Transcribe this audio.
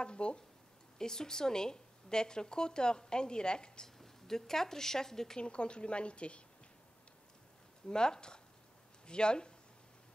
Gbagbo est soupçonné d'être co-auteur indirect de quatre chefs de crimes contre l'humanité. Meurtre, viol,